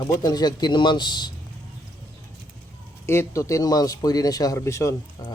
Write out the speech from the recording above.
Abot na siya 10 months, 8 to 10 months pwede na siya harbison.